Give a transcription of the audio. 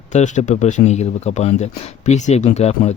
Third step preparation ಹೇಗಿರಬೇಕಪ್ಪ ಅಂದರೆ PC exam crack ಮಾಡೋಕ್ಕೆ.